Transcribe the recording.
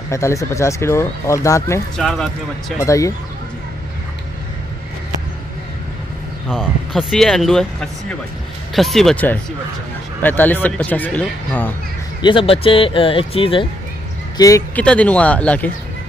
45 से 50 किलो। और दांत में? 4 दांत में बच्चे। बताइए। हाँ, खस्सी है अंडू है? खस्सी है भाई। खस्सी बच्चा है। 45 से 50 किलो। हाँ, ये सब बच्चे एक चीज़ है कि कितना दिन हुआ लाके?